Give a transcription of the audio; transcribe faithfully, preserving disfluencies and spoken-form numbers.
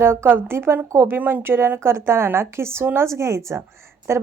कधी पण कोबी मंचुरियन करताना ना खिसूनच घ्यायचं. तर.